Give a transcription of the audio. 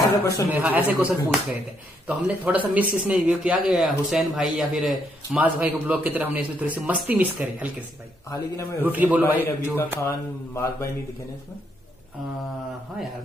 हाँ, ऐसे क्वेश्चन पूछ रहे थे। तो हमने थोड़ा सा मिस इसमें ये किया कि हुसैन भाई या फिर माज भाई को ब्लॉग की तरह हमने इसमें थोड़ी सी मस्ती मिस करी हल्के से भाई। हाँ, लेकिन हमें झूठ बोलो भाई, रबीका खान, माज भाई नहीं दिखे ना इसमें। हाँ यार।